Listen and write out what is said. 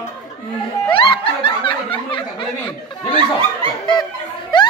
Kita tak boleh, dia tak boleh, Min. Jangan risau.